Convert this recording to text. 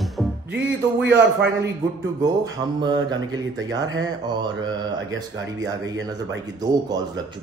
जी तो we are finally good to go, हम जाने के लिए तैयार हैं और I guess गाड़ी भी आ गई है। नज़र भाई की 2 कॉल्स लग चुकी।